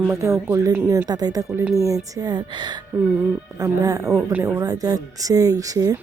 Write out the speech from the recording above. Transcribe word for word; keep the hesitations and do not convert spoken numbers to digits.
আমাকে ও কোলে, তাতাইদা কোলে নিয়েছে। আর আমরা ও মানে ওরা যাচ্ছে ইসে।